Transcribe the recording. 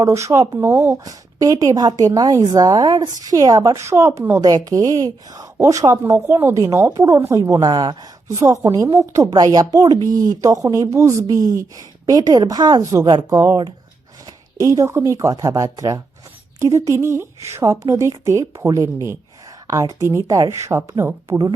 বড় স্বপ্ন, পেটে ভাতে নাই যার, সে আবার স্বপ্ন দেখে। ও স্বপ্ন কোনোদিনও পূরণ হইব না। যখনই মুখ থুবড়াইয়া পড়বি তখনই বুঝবি, পেটের ভাত জোগাড় কর। এইরকমই কথাবার্তা। কিন্তু তিনি স্বপ্ন দেখতে ভোলেননি, আর তিনি তার স্বপ্ন পূরণ।